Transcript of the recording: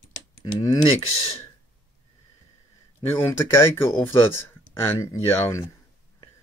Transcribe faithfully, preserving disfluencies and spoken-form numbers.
Niks. Nu om te kijken of dat aan jouw.